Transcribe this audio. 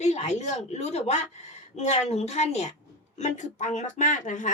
ได้หลายเรื่อง รู้แต่ว่างานของท่านเนี่ย มันคือปังมากๆนะคะ